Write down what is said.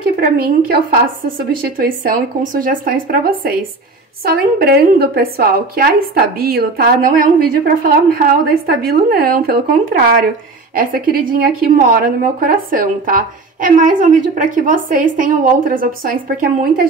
Aqui pra mim que eu faço essa substituição e com sugestões pra vocês. Só lembrando, pessoal, que a Stabilo, tá? Não é um vídeo pra falar mal da Stabilo, não, pelo contrário. Essa queridinha aqui mora no meu coração, tá? É mais um vídeo pra que vocês tenham outras opções, porque muita